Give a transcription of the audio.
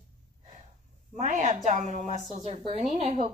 My abdominal muscles are burning. I hope